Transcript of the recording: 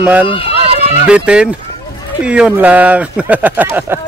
Man, bitin. Iyon lang.